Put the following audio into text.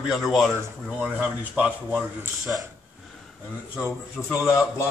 Be underwater. We don't want to have any spots for water to just set. And so fill it out, block.